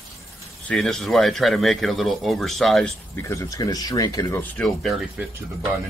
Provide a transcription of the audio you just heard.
See, and this is why I try to make it a little oversized, because it's going to shrink and it'll still barely fit to the bun.